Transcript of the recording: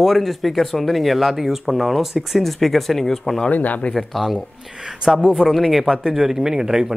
4 inch speakers வந்து நீங்கள் எல்லாத்தையும் யூஸ் பண்ணாலும் 6 இன்ச் ஸ்பீக்கர்ஸே நீங்கள் யூஸ் பண்ணாலும் இந்த ஆம்ப்ளிஃபையர் தாங்கும். சப்வூஃபர் வந்து நீங்கள் 10 இன்ச் வரைக்குமே நீங்கள் ட்ரைவ்.